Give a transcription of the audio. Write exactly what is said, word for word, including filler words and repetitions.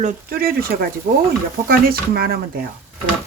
줄여 주셔가지고 이제 볶아내시기만 하면 돼요.